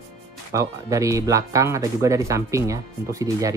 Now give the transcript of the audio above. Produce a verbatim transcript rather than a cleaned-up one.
Dari belakang, ada juga dari samping ya untuk sidik jari.